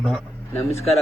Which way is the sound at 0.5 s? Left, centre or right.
Left.